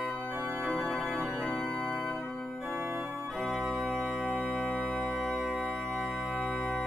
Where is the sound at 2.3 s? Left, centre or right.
Centre.